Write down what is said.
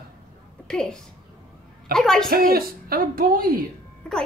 A purse. I got ice cream. Purse? I'm a boy. I got